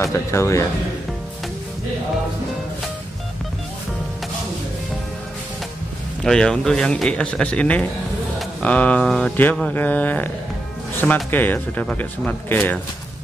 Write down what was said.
Agak jauh ya. Oh ya, untuk yang ISS ini dia pakai smart key ya, sudah pakai smart key ya.